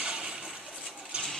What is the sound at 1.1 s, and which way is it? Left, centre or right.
Ratchet, centre.